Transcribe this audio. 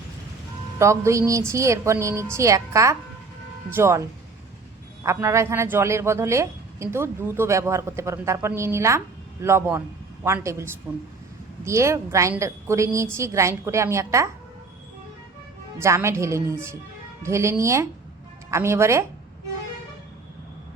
টক দই নিয়েছি। এরপর নিয়ে নিচ্ছি 1 কাপ জল। আপনারা এখানে জলের বদলে কিন্তু দুধও ব্যবহার করতে পারেন। তারপর নিয়ে নিলাম লবণ 1 টেবিল স্পুন, দিয়ে গ্রাইন্ড করে নিয়েছি। গ্রাইন্ড করে আমি একটা জামে ঢেলে নিয়েছি। ঢেলে নিয়ে আমি এবারে